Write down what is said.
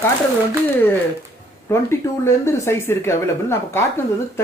காட்டுறது வந்து 22லேருந்து சைஸ் இருக்குது அவைலபிள். நான் இப்போ காட்டுனது வந்து.